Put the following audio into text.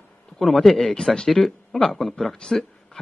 ところまで記載しているのが、この practice。